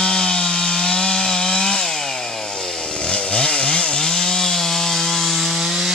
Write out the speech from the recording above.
(no speech)